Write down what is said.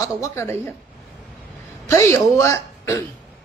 Tổ quốc ra đi hết. Thí dụ.